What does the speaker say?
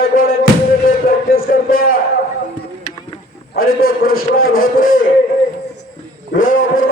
गायकवाड यांच्याकडे प्रॅक्टिस करतोय आणि तो कृष्णा धोत्रे. वेळापूर.